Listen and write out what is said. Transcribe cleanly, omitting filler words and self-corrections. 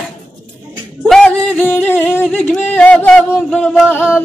Wa di tili deg mi a bab n tenbaḍ,